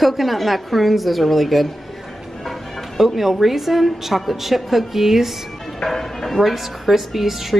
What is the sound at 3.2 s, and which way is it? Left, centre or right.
A woman's voice, centre.